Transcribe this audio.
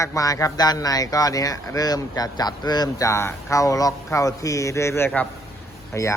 ากมายครับด้านในก็เนี้ยเริ่มจะจัดเริ่มจะเข้าล็อกเข้าที่เรื่อยๆครับ พยายาม